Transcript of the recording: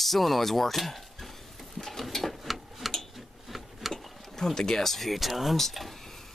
Solenoid's working. Pump the gas a few times.